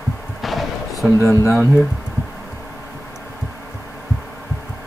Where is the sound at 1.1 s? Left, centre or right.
Left.